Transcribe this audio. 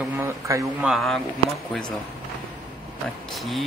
Caiu alguma água, alguma coisa, ó. Aqui.